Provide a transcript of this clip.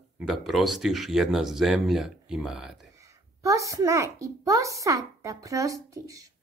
Da prostiš jedna zemlja imade. Posna i posad da prostiš.